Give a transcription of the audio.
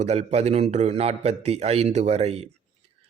முதல் 11:45 வரை.